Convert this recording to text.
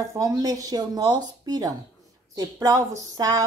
Vamos mexer o nosso pirão. Você prova o sal.